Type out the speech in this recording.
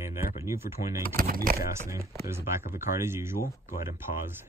In there, but new for 2019, new casting. There's the back of the card as usual. Go ahead and pause.